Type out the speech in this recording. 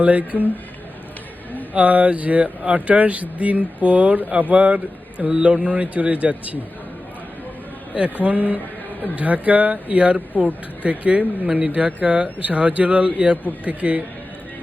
আলাইকুম। আজ 28 দিন পর আবার লন্ডনে চলে যাচ্ছি। এখন ঢাকা এয়ারপোর্ট থেকে, মানে ঢাকা শাহজালাল এয়ারপোর্ট থেকে।